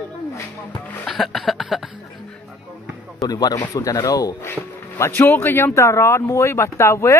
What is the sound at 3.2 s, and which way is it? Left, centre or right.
Speech, left.